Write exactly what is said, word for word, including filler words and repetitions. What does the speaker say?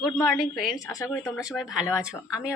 Good morning friends, আশা করি তোমরা সবাই ভালো আছো। আমি।